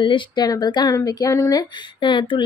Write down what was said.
ഇഷ്ടമാണ്. അപ്പോൾ അത് കാണുമ്പോഴേക്കും അവനിങ്ങനെ തുള്ളി.